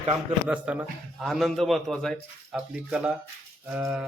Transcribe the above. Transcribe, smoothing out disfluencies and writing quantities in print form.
काम करत असताना आनंद महत्त्वाचा आहे. आपली कला.